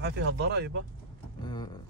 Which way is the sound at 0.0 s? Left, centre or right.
Right.